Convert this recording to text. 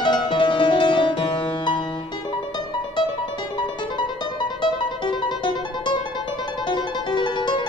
(no speech)